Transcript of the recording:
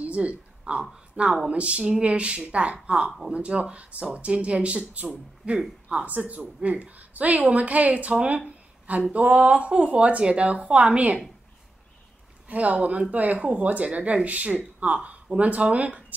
日啊。那我们新约时代哈，我们就守今天是主日哈，是主日。所以我们可以从很多复活节的画面，还有我们对复活节的认识啊，我们从。